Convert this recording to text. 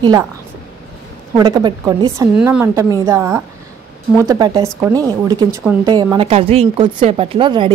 ఇలా ఉడకబెట్టుకోండి. సన్న మంట మీద మూత పెట్టేసుకొని ఉడికించుకుంటే మన కర్రీ ఇంకొద్దిసేపట్లో రెడీ.